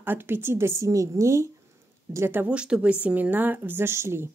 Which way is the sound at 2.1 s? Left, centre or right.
Right.